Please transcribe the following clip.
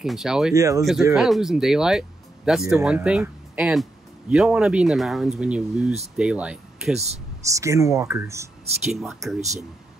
Shall we? Yeah, let's do it. Because we're kind of losing daylight. That's the one thing. And you don't want to be in the mountains when you lose daylight, because skinwalkers. Skinwalkers and